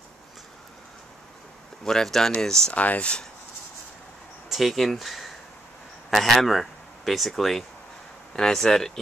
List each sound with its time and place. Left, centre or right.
1.9 s speech: centre
2.7 s speech: left
4.5 s speech: centre